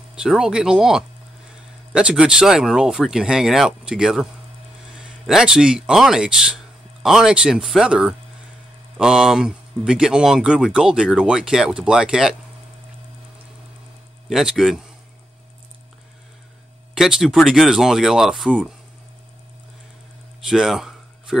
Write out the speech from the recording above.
So they're all getting along. That's a good sign when they're all freaking hanging out together. And actually, Onyx and Feather been getting along good with Golddigger, the white cat with the black hat. Yeah, that's good. Cats do pretty good as long as they got a lot of food. So, I figure